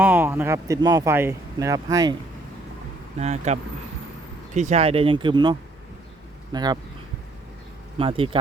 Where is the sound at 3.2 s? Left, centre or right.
Right.